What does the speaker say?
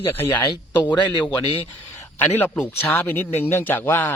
จะขยายโตได้เร็วกว่านี้ อันนี้เราปลูกช้าไปนิดนึงเนื่องจากว่า